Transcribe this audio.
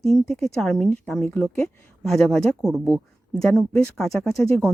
3 থেকে 4 মিনিট আমি এগুলোকে ভাজা ভাজা করব, যেন বেশ কাঁচা কাঁচা যে গন্ধ।